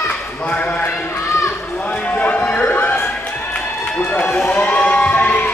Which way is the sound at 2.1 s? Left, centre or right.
Left.